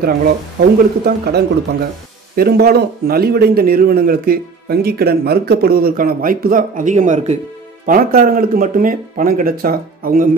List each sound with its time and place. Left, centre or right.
0.0 s a man's voice: right